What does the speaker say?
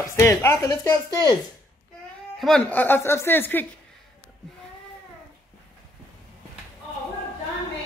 Upstairs. Arthur, let's go upstairs. Come on, upstairs, quick. Oh, well done,